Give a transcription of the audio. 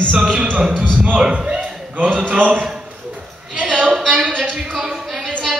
So cute and too small. Go to talk. Hello, I'm a leprechaun. I'm a type.